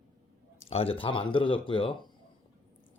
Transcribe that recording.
아, 이제 다 만들어졌고요.